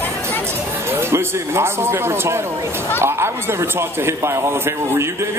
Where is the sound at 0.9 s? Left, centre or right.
Right.